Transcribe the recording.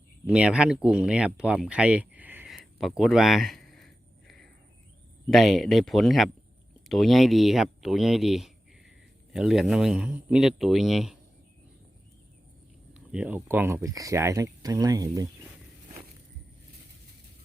แม่พันธุ์กุ้งนะครับพร้อมไข่ ปรากฏว่า ได้ผลครับ ตัวใหญ่ดีครับ ตัวใหญ่ดี เดี๋ยวเลื่อนนะมึงมีแต่ตัวใหญ่ เดี๋ยวเอากล้องเข้าไปขยายทั้งในให้เบิ่ง